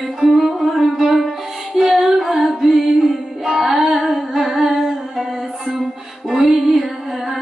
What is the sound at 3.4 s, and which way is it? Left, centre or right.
Music, centre.